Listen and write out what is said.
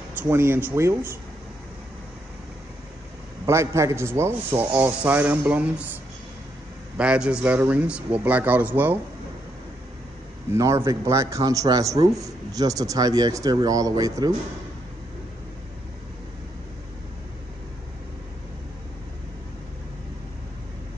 20-inch wheels. Black package as well, so all side emblems, badges, letterings will black out as well. Narvik black contrast roof, just to tie the exterior all the way through.